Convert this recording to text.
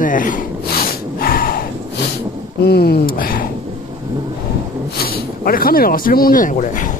ね。うん。あれカメラ忘れ物じゃないこれ。